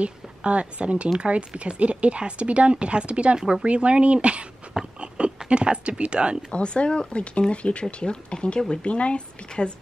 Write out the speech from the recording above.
17 cards because it has to be done. It has to be done. We're relearning. It has to be done. Also, like in the future too, I think it would be nice because